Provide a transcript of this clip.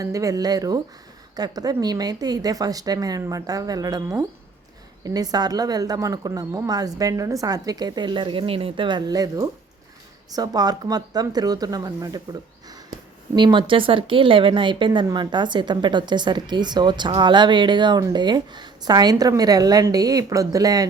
మంది వెళ్ళారు. కాకపోతే మేమైతే ఇదే ఫస్ట్ టైం అనమాట వెళ్ళడము. ఎన్నిసార్లు వెళ్దాం అనుకున్నాము. మా హస్బెండ్ సాత్విక్ అయితే వెళ్ళారు, కానీ నేనైతే వెళ్ళలేదు. సో పార్క్ మొత్తం తిరుగుతున్నాం అనమాట. ఇప్పుడు మేము వచ్చేసరికి 11 అయిపోయిందనమాట సీతంపేట వచ్చేసరికి. సో చాలా వేడిగా ఉండే. సాయంత్రం మీరు వెళ్ళండి, ఇప్పుడు వద్దులే.